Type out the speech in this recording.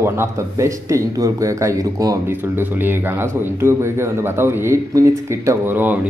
One of the best interval பிரேக்காக இருக்கும் அப்படின்னு சொல்லிட்டு சொல்லியிருக்காங்க. ஸோ இன்டர்வல் பிரேக்கே வந்து பார்த்தா ஒரு 8 மினிட்ஸ் கிட்ட வரும் அப்படின்னு.